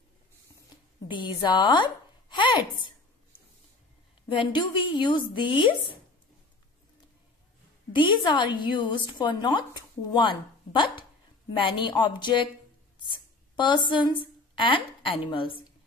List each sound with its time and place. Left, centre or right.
1.0 s speech: centre
4.3 s a woman's voice: centre
7.9 s a woman's voice: centre